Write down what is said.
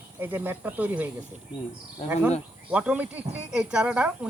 এই যে ম্যাটটা তৈরি হয়ে গেছে। এখন অটোমেটিকলি এই চারাটা।